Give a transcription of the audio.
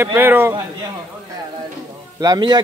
Pero la mía.